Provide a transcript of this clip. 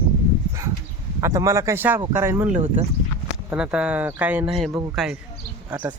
आता मला काय शाबू करायला म्हणलं होतं, पण आता काय नाही, बघू काय आता.